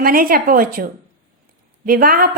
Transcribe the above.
అనే చెప్పవచ్చు. వివాహ.